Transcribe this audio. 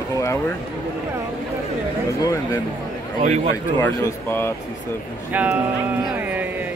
Whole hour ago, and then I went like to our little spots and stuff. And shit. Oh, yeah.